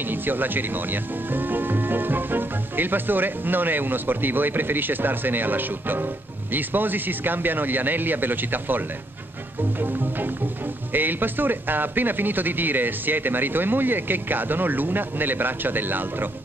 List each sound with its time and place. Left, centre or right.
0.1 s speech: right
9.8 s music: right
10.9 s speech: right